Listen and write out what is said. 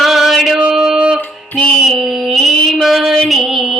ನೀ ಮಹನೀಯ.